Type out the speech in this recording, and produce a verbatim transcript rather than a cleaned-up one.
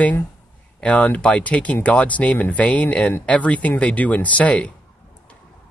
And by taking God's name in vain in everything they do and say.